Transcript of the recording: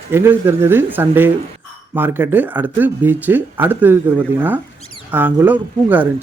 எங்களுக்கு தெரிஞ்சது Sunday market, அடுத்து பீச்சு, அடுத்து இருக்கிறது பார்த்திங்கன்னா அங்குள்ள ஒரு பூங்கா இருந்துச்சு.